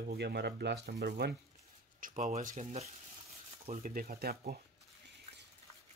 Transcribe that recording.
हो गया हमारा ब्लास्ट नंबर 1, छुपा हुआ है इसके अंदर, खोल के दिखाते हैं आपको।